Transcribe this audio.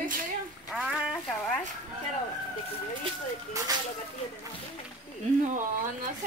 Ah, cabal. Pero de que yo he visto de que uno de los gatillos de nosotros es. No, no sé.